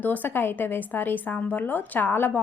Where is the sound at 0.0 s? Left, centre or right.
Left.